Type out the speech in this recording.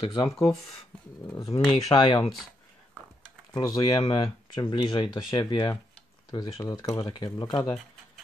Tych ząbków. Zmniejszając, luzujemy czym bliżej do siebie. Tu jest jeszcze dodatkowo takie blokadę.